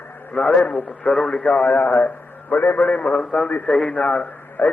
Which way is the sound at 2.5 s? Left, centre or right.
Left.